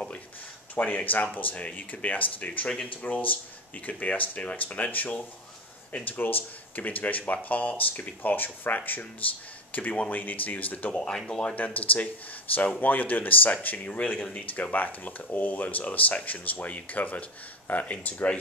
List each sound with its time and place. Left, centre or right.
0.7 s speech: left
3.1 s speech: left
11.1 s speech: centre
11.5 s speech: left
14.1 s speech: centre
14.5 s speech: left